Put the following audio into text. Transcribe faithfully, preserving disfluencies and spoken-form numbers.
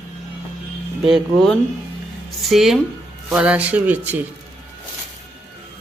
বেগুন, সিম, ফরাসি বিচি।